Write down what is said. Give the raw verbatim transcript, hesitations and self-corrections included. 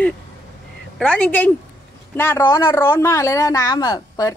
ร้อนจริงๆ หน้าร้อนนะร้อนมากเลยนะน้ำอ่ะเปิด